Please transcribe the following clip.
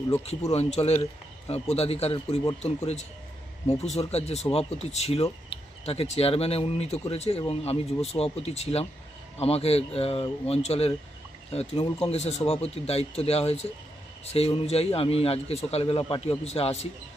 লক্ষ্মীপুর অঞ্চলের পদাধিকারের পরিবর্তন করেছে। মফু সরকার যে সভাপতি ছিল তাকে চেয়ারম্যানে উন্নীত করেছে এবং আমি যুব সভাপতি ছিলাম, আমাকে অঞ্চলের তৃণমূল কংগ্রেসের সভাপতির দায়িত্ব দেওয়া হয়েছে। সেই অনুযায়ী আমি আজকে সকালবেলা পার্টি অফিসে আসি।